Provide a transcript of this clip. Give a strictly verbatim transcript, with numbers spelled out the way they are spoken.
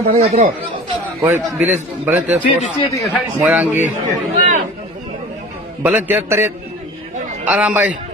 ꯑꯩꯈꯣꯏ village volunteer force ꯃꯣꯏꯔꯥꯡꯒꯤ volunteer ꯇꯔꯦꯠ ꯑꯔꯥꯝꯕꯥꯏ।